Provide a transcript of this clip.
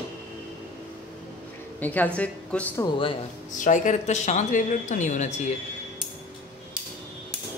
मेरे ख्याल से कुछ तो होगा यार। स्ट्राइकर इतना शांत बेब्लेड तो नहीं होना चाहिए।